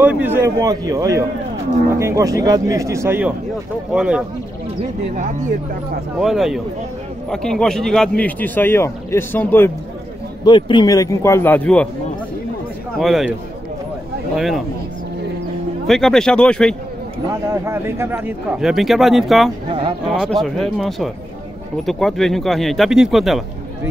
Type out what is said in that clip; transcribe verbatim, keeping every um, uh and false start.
Dois bezerros bons aqui, ó. Aí, ó. Pra quem gosta de gado mestiço aí, ó. Olha aí, ó. Olha aí, ó. Pra quem gosta de gado mestiço aí, ó. Esses são dois, dois primeiros aqui em qualidade, viu, ó. Olha aí, ó. Tá vendo, ó? Foi caprichado hoje, foi? Nada, já é bem quebradinho do carro. Já é bem quebradinho do carro. Ah, pessoal, já é manso, ó. Botou quatro vezes no carrinho aí. Tá pedindo quanto nela?